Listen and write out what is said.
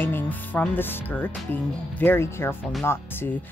From the skirt, being very careful not to